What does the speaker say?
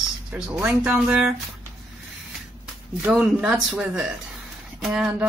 There's a link down there. Go nuts with it. And